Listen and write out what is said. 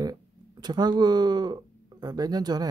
제가 몇 년 전에.